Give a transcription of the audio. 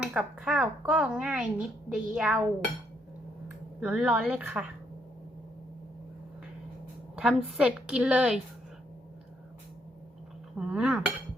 กับข้าวก็ง่ายนิดเดียว ร้อนๆเลยค่ะ ทำเสร็จกินเลย